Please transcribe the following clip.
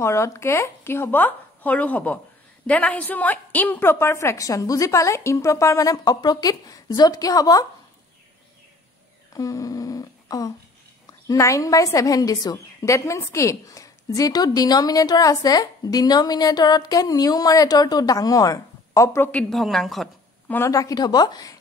হৰতকে কি হ'ব? সৰু হ'ব। Then আহিছো মই ইমপ্ৰপাৰ ফ্ৰেকশ্যন। বুজি পালে? ইমপ্ৰপাৰ মানে অপ্ৰকৃত, য'ত কি হ'ব? 9/7 দিছো। That means কি? যিটো ডিনমিনেটৰ আছে, ডিনমিনেটৰতকে নিউমাৰেটৰটো ডাঙৰ অপ্ৰকৃত ভগ্নাংশত। মনত ৰাখি থব।